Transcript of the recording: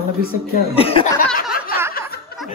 Lebih segar.